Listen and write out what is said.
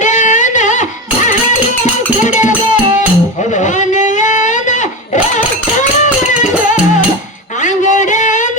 ದಾರು ಕುಡಿದು ಮನೆಯನ ರೊಕ್ಕ ಅಂಗಡ್ಯಾನ.